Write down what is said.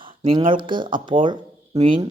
നിങ്ങൾക്ക് അപ്പോൾ മീൻ.